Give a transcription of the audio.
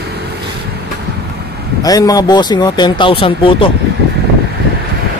Ayun mga bossing, oh, 10,000 po to.